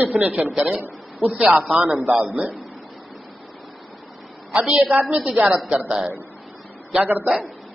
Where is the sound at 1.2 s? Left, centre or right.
Right.